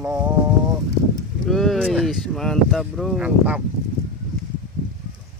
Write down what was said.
Wih, mantap bro. Mantap.